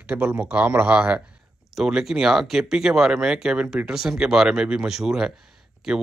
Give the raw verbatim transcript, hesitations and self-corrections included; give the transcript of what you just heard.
मुकाम रहा है। तो लेकिन यहाँ केपी के बारे में, केविन पीटरसन के बारे में भी मशहूर है। कि।